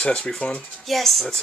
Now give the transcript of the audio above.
Has to be fun? Yes. That's